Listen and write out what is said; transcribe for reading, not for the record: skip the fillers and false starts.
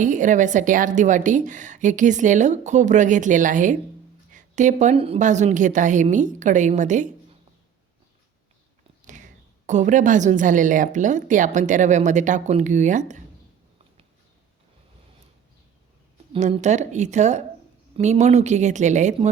रव्यासाठी अर्धी वाटी हे खिसलेलं खोबरं घेतलेलं आहे, ते पण भाजून घेत आहे मी कढईमध्ये. खोबरं भाजून झालेलं आहे आपलं, ते आपण त्या रव्यामध्ये टाकून घेऊयात. नंतर इथं मी मनुके घेतलेले आहेत.